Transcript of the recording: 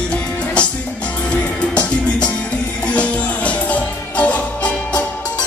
Στη μικρή την πιτσιρίγα.